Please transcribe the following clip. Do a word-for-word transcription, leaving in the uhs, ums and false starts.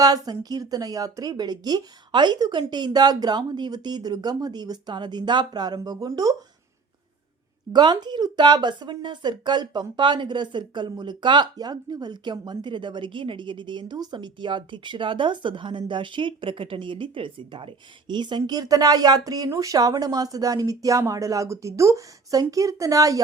ಸಂಕೀರ್ತನ ಯಾತ್ರೆ ಬೆಳಗ್ಗೆ ಐದು ಗಂಟೆಯಿಂದ ಗ್ರಾಮದೇವತೆ ದುರ್ಗಮ್ಮ ದೇವಸ್ಥಾನದಿಂದ ಪ್ರಾರಂಭಗೊಂಡು ಗಾಂಧಿ ವೃತ್ತ, ಬಸವಣ್ಣ ಸರ್ಕಲ್, ಪಂಪಾನಗರ ಸರ್ಕಲ್ ಮೂಲಕ ಯಾಜ್ಞವಲ್ಕ್ಯ ಮಂದಿರದವರೆಗೆ ನಡೆಯಲಿದೆ ಎಂದು ಸಮಿತಿಯ ಅಧ್ಯಕ್ಷರಾದ ಸದಾನಂದ ಶೇಟ್ ಪ್ರಕಟಣೆಯಲ್ಲಿ ತಿಳಿಸಿದ್ದಾರೆ. ಈ ಸಂಕೀರ್ತನಾ ಯಾತ್ರೆಯನ್ನು ಶ್ರಾವಣ ಮಾಸದ ನಿಮಿತ್ತ ಮಾಡಲಾಗುತ್ತಿದ್ದು, ಸಂಕೀರ್ತನಾ.